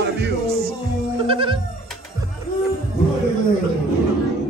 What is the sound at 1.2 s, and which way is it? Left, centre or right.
Speech, centre.